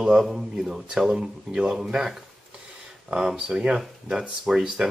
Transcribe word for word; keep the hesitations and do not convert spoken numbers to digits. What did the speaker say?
Love them, you know, tell them you love them back. Um, so yeah, that's where you stand.